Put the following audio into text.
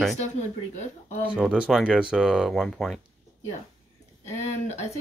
It's definitely pretty good. So this one gets 1 point. Yeah. And I think.